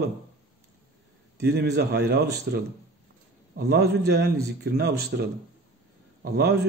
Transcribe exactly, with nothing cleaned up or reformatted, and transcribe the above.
Dilimizi hayra alıştıralım. Allah-u Zülcelal'in zikrine alıştıralım. Allah-u.